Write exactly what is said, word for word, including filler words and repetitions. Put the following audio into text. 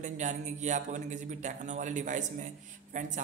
हम जानेंगे कि आप अपने किसी भी टेक्नो वाले डिवाइस में फ्रेंड्स।